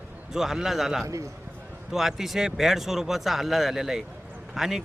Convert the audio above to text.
जो हल्ला झाला तो अतिशय भ्याड स्वरूपाचा हल्ला झालेला आहे आणि.